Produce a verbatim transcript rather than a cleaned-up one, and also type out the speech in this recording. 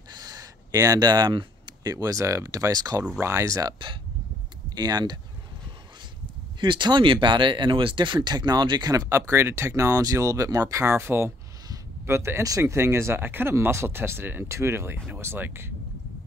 And um, it was a device called RiseUp. And he was telling me about it, and it was different technology, kind of upgraded technology, a little bit more powerful. But the interesting thing is I kind of muscle tested it intuitively, and it was like,